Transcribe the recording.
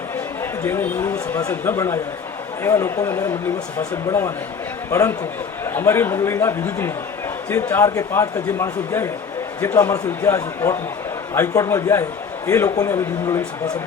કે જેને મંડળીમાં સભાસદ ન બનાવ્યા એવા લોકોને અમારે મંડળીમાં સભાસદ બનાવવાના છે. પરંતુ અમારી મંડળીના વિરુદ્ધમાં જે 4 કે 5 કે જે માણસો ગયા છે, જેટલા માણસો ગયા છે કોર્ટમાં, હાઈકોર્ટમાં ગયા છે, એ લોકોને અમે દૂધ મંડળીમાં સભાસદ.